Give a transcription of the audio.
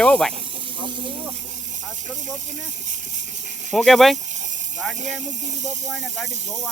ઓ ભાઈ. બાપુ, ખાસ કરું બાપુને. શું કે ભાઈ? ગાડી આ મૂકી દીધી બાપુ, આને ગાડી જોવા.